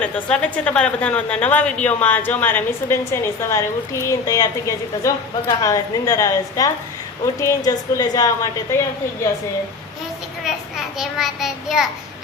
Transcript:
તો સ્વાગત છે તમારા બધાનું આજના નવા વિડીયોમાં. જો મારા મીસુબેન છે ને સવારે ઉઠીને તૈયાર થઈ ગયા છે. તો જો બગા આવે છે, નીંદર આવે છે કા? ઉઠીને જો સ્કૂલે જવા માટે તૈયાર થઈ ગયા છે. જય શ્રી કૃષ્ણ, જય માતાજી.